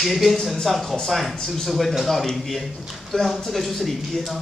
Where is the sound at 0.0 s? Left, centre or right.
Centre.